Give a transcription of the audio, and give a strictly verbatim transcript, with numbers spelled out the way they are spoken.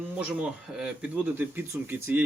Можемо е, підводити підсумки цієї.